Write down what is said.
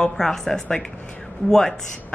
Process, like what